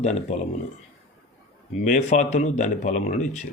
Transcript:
దాని పొలమును, మేఫాతును దాని పొలములను ఇచ్చారు.